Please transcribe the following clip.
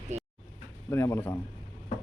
ഇതാണ് ഞാൻ പറഞ്ഞ സാധനം.